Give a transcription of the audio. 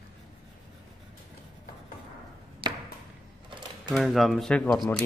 Bây giờ mình sẽ gọt một.